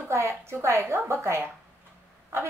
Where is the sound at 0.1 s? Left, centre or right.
Right.